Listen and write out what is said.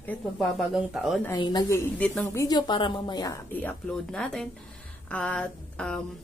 Kahit magbabagong taon ay nag-edit ng video para mamaya i-upload natin. At